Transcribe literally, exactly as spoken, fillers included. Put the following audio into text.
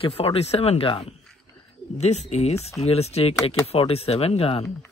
A K forty-seven gun. This is realistic A K forty-seven gun.